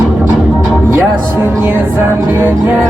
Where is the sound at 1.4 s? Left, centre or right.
Right.